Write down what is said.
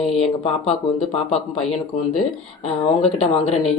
எங்கள் பாப்பாவுக்கு வந்து, பாப்பாவுக்கும் பையனுக்கும் வந்து அவங்கக்கிட்ட வாங்குகிற நெய்.